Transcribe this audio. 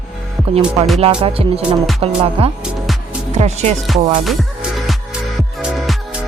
కొంచెం పొడిలాగా చిన్న చిన్న ముక్కల్లాగా క్రష్ చేసుకోవాలి.